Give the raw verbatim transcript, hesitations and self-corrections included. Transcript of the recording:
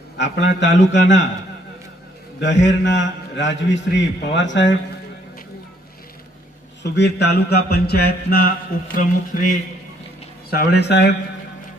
આપણા તાલુકાના દહેરના રાજવી શ્રી પવાર સાહેબ, સુબીર તાલુકા પંચાયતના ઉપપ્રમુખ શ્રી સાવડે સાહેબ.